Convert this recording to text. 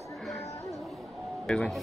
Amazing.